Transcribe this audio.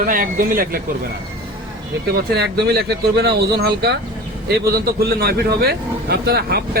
না, একদমই ল্যাকল্যাক করবে না। দেখতে পাচ্ছেন একদমই ল্যাকল্যাক করবে না, ওজন হালকা। এই পর্যন্ত খুললে 9 ফিট হবে। আপনারা হাফ।